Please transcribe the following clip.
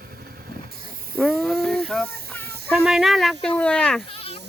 สวัสดีครับ ทำไมน่ารักจังเลยอ่ะ